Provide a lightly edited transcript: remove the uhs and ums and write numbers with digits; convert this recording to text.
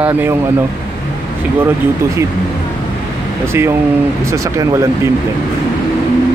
Na yung ano, siguro due to heat. Kasi yung sasakyan walang tint eh.